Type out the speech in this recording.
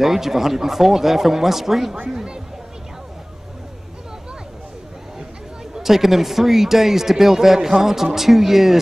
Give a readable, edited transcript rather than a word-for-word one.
Age of 104, they're from Westbury. Taken them 3 days to build their cart and 2 years